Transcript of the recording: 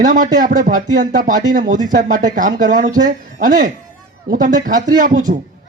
એના માટે આપણે ભારતીય જનતા પાર્ટીને મોદી સાહેબ માટે કામ કરવાનું છે. અને હું તમને ખાતરી આપું છું.